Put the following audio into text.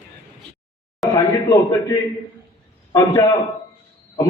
सांगितलं होतं की आमच्या.